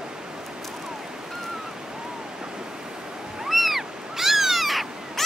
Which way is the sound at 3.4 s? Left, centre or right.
Centre.